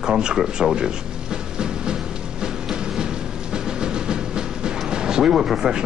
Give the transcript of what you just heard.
Conscript soldiers. We were professional.